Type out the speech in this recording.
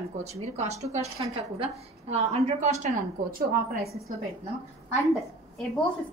అనుకోవచ్చు మీరు. Cost to cost కంటే కూడా అండర్ కాస్ట్ అని అనుకోవచ్చు. ఆ ప్రైసెస్లో పెడుతున్నాం. And above